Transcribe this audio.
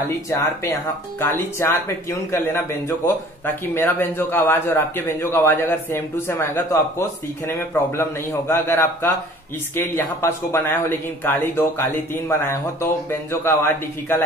काली 4 पे, यहाँ काली 4 पे ट्यून कर लेना बेंजो को, ताकि मेरा बेंजो का आवाज और आपके बेंजो का आवाज अगर same to same आएगा तो आपको सीखने में प्रॉब्लम नहीं होगा। अगर आपका स्केल यहाँ पास को बनाया हो लेकिन काली 2 काली 3 बनाया हो तो बेंजो का आवाज डिफिकल्ट।